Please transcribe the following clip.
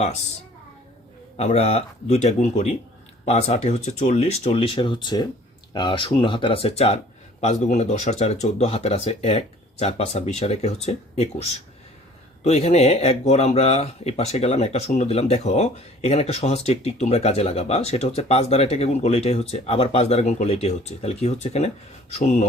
5। আমরা দুইটা গুণ করি, 5 8 হচ্ছে 40, 40-এর হচ্ছে শূন্য, হাতের আছে 4, 5 দুগুণে 10 আর 4 14, হাতের আছে 1, 4 5 20 আর 1 হচ্ছে 21। তো এখানে এক গড় আমরা এই পাশে গেলাম, একটা শূন্য দিলাম। দেখো এখানে একটা সহজ টেকনিক তোমরা কাজে লাগাবা, সেটা হচ্ছে 5 দ্বারা এটাকে গুণ করলে এটাই হচ্ছে, আবার 5 দ্বারা গুণ করলে এটাই হচ্ছে। তাহলে কি হচ্ছে এখানে 0।